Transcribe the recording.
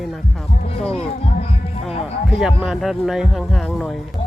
นะครับ ต้อง ขยับมาด้านในห่างๆหน่อย